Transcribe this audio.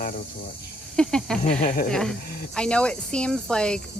Idol to watch. Yeah. I know it seems like